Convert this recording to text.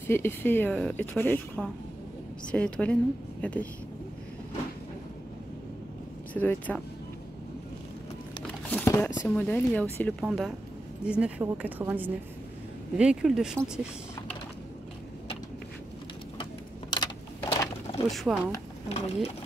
Fait effet étoilé, je crois. C'est étoilé, non? Regardez. Ça doit être ça. Donc il y a ce modèle, il y a aussi le panda, 19,99 €. Véhicule de chantier. Au choix, hein, vous voyez.